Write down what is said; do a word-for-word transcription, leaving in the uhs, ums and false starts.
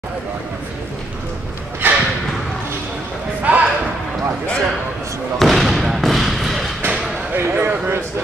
There you go, Chris.